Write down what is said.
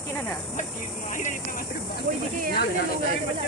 না। ওইদিকে।